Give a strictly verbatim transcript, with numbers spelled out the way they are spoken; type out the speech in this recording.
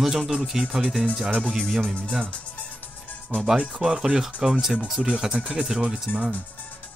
정도로 개입하게 되는지 알아보기 위함입니다. 어, 마이크와 거리가 가까운 제 목소리가 가장 크게 들어가겠지만.